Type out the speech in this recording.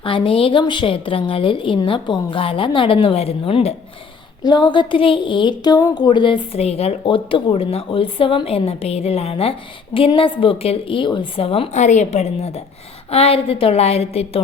അനേകം ക്ഷേത്രങ്ങളിൽ ഇന്ന് പൊങ്കാല നടന്നു വരുന്നുണ്ട്. ലോകത്തിലെ ഏറ്റവും കൂടുതൽ സ്ത്രീകൾ ഒത്തുകൂടുന്ന ഉത്സവം എന്ന പേരിലാണ് ഗിന്നസ് ബുക്കിൽ ഈ ഉത്സവം അറിയപ്പെടുന്നത്. 1900.